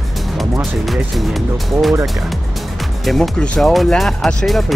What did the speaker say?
Vamos a seguir descendiendo por acá. Hemos cruzado la acera, pero